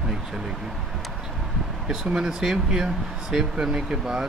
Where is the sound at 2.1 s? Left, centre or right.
Centre.